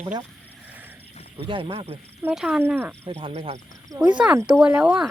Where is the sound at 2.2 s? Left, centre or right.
Centre.